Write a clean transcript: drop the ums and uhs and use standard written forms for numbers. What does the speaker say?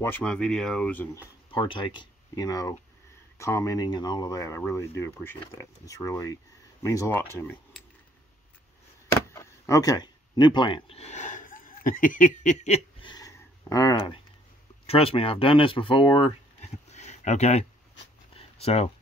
Watch my videos and partake, you know, commenting and all of that. I really do appreciate that. It's really means a lot to me. Okay, new plan. All right. Trust me, I've done this before. Okay. So